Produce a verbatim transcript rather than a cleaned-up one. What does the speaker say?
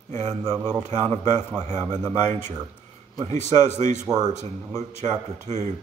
in the little town of Bethlehem in the manger. When he says these words in Luke chapter two,